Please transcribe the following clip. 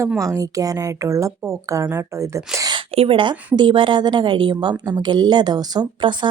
വാങ്ങിക്കാനായിട്ടുള്ള പോക്കാണ് കേട്ടോ ഇത്. ഇവിടെ ദീപാരാധന കഴിയുമ്പം നമുക്ക് എല്ലാ ദിവസവും പ്രസാദം.